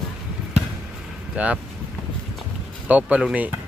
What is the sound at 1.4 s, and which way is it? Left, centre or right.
Speech, centre.